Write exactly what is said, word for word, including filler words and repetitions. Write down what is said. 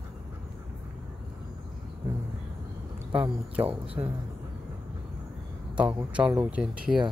Ừ, ba một chỗ sao tao cũng cho lù trên thia.